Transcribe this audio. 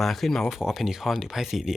มาขึ้นมาว่า Four of Pentacles หรือไพ่สี่เหรียญ